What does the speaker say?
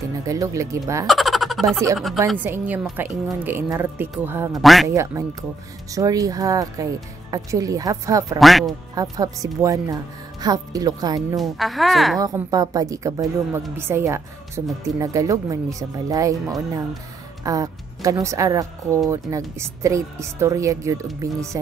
Tinagalog lagi ba? Basi ang uban sa inyo makaingon ga inarte ko ha nga Bisaya man ko. Sorry ha kay actually half-half ra ko. Half-half Cebuana, half Ilocano. Aha. So mo akong papa di kabalo magbisaya. So magtinagalog man mi sa balay. Mao nang kanus ara ko nag straight istorya gyud og Binisaya.